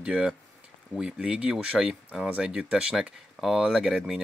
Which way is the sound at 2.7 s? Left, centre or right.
Centre.